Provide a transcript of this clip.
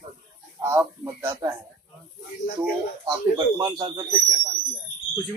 आप मतदाता हैं तो आपके वर्तमान सांसद ने क्या काम किया है? कुछ।